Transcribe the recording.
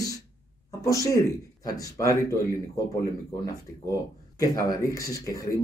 Αποσύρει. Θα τις πάρει το ελληνικό πολεμικό ναυτικό και θα ρίξεις και χρήματα.